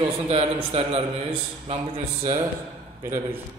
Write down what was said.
Olsun dəyərli müştərilərimiz. Mən bu gün sizə belə bir